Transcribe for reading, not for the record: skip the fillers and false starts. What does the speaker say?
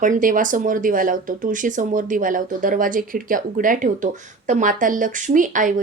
आपण देवासमोर दिवा लावतो, तुळशीसमोर दिवा लावतो, दरवाजे खिडक्या उघड्या ठेवतो, तर माता लक्ष्मी.